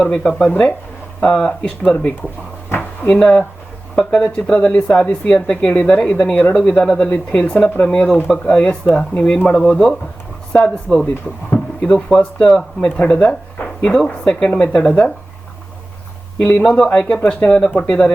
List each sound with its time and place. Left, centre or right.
0.0 s speech: centre
2.6 s a sound: left
3.1 s speech: left
8.6 s speech: left
9.6 s speech: centre
16.6 s speech: centre